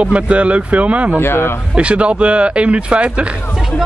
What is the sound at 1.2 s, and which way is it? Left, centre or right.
Speech, left.